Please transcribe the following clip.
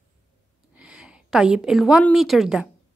طيب، ال 1 متر ده.